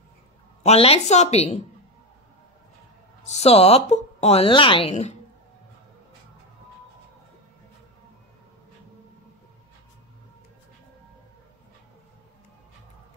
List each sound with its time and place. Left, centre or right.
0.7 s speech: left
3.3 s speech: left